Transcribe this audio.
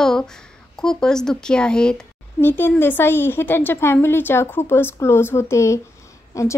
खूपच दुःखी आहेत. नितीन देसाई हे त्यांच्या फॅमिलीच्या खूपच क्लोज होते. यांच्या.